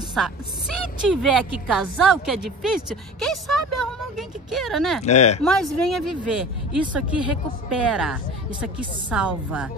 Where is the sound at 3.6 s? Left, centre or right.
Right.